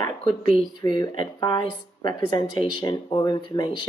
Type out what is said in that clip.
That could be through advice, representation, or information.